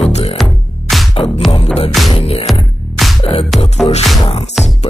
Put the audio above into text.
Одно мгновение, это твой шанс.